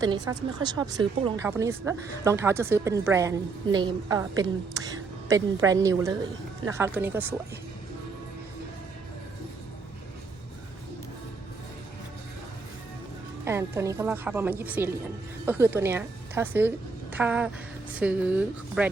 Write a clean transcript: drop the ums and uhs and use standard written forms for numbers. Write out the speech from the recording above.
แต่นิซ่าจะไม่ค่อยชอบซื้อพวกรองเท้าพวกนี้รองเท้าจะซื้อเป็นแบรนด์เนมเป็น brand new เลยนะคะ ตัวนี้ก็สวย And ตัวนี้ก็ราคาประมาณ 24 เหรียญ ก็คือตัวเนี้ยถ้าซื้อแบรนด์